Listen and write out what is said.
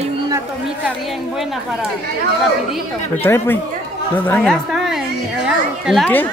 Hay una tomita bien buena para rapidito. ¿Lo trae, pues? No, allá está, allá, ¿Un qué?